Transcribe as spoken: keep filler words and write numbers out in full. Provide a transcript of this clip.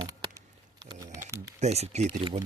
десять літрів води.